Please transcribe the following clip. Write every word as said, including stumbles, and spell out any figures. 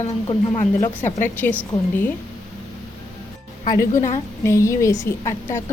అనుకుంటున్నామో అందులో సెపరేట్ చేసుకోండి. అడుగున నెయ్యి వేసి అట్టాకు.